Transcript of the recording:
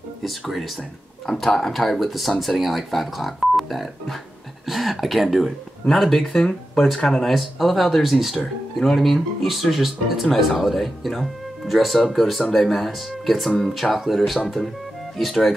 It's the greatest thing. I'm tired with the sun setting at like 5 o'clock. That. I can't do it. Not a big thing, but it's kind of nice. I love how there's Easter. You know what I mean? Easter's just, it's a nice holiday, you know? Dress up, go to Sunday Mass, get some chocolate or something. Easter egg.